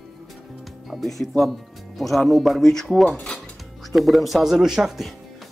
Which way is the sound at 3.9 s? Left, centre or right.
Centre.